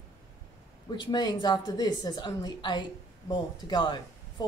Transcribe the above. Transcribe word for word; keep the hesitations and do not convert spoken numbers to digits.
Which means after this, there's only eight more to go.